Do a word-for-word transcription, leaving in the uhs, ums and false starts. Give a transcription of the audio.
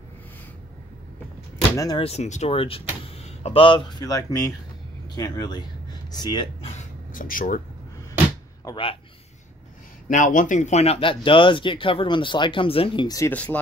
And then there is some storage above. If you're like me, you can't really see it because I'm short. All right. Now, one thing to point out, that does get covered when the slide comes in. You can see the slide.